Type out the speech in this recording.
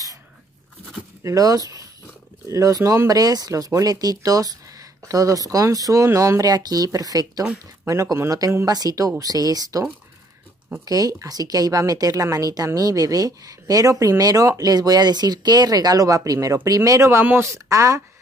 Los nombres, los boletitos, todos con su nombre aquí, perfecto. Bueno, como no tengo un vasito, usé esto. Ok, así que ahí va a meter la manita mi bebé. Pero primero les voy a decir qué regalo va primero. Primero vamos a